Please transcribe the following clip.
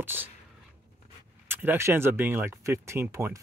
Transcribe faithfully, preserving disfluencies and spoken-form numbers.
It actually ends up being like fifteen point